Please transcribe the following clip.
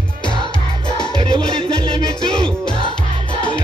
Everybody telling me to.